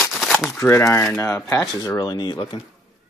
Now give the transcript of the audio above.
Those gridiron patches are really neat looking.